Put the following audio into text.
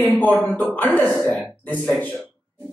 Important to understand this lecture.